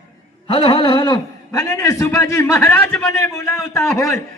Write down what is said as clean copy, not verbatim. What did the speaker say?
Hello hello hello, ભલે ને સુભાજી મહારાજ મને બોલાવતા હોય.